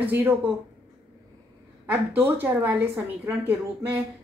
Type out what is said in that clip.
0 को। अब दो चर वाले समीकरण के रूप में।